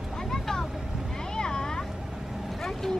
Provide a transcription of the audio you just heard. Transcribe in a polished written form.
Mana kau ya? Nanti.